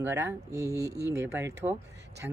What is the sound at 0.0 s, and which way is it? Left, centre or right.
Speech, centre.